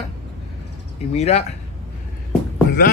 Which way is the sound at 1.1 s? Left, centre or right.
Centre.